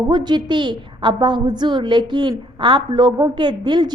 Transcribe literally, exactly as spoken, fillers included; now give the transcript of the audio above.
बहुत जीती अब्बा हुजूर, लेकिन आप लोगों के दिल।